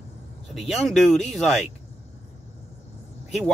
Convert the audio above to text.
So the young dude, he's like, he